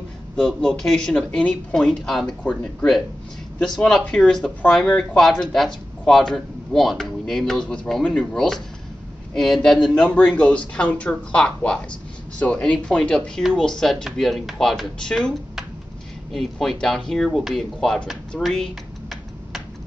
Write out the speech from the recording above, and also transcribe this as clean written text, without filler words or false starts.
The location of any point on the coordinate grid. This one up here is the primary quadrant, that's quadrant 1, and we name those with Roman numerals. And then the numbering goes counterclockwise. So any point up here will said to be in quadrant 2. Any point down here will be in quadrant 3.